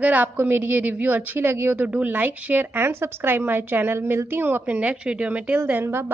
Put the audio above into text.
अगर आपको मेरी ये रिव्यू अच्छी लगी हो तो do like, share and subscribe my channel. मिलती हूँ अपने नेक्स्ट वीडियो में। Till then bye.